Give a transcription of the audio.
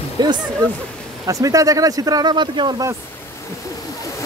This is Asmita, देखना छितराना मत केवल बस।